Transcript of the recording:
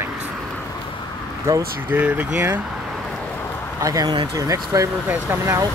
Ghost, you did it again. I can't wait until the next flavor that's coming out.